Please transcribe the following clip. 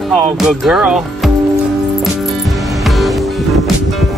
Oh, good girl.